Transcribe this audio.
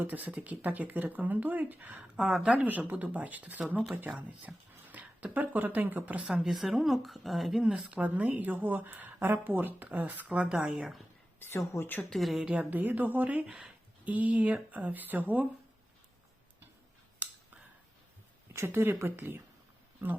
Все-таки так, як і рекомендують, а далі вже буду бачити, все одно потягнеться. Тепер коротенько про сам візерунок. Він не складний, його рапорт складає всього 4 ряди догори і всього 4 петлі. Ну,